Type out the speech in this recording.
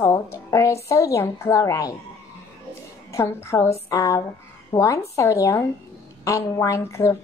Salt or sodium chloride, composed of 1 sodium and 1 chlorine.